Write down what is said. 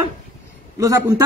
Los apuntamos.